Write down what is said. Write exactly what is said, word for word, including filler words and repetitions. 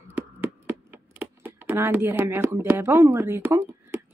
أنا غنديرها معكم دابا ونوريكم.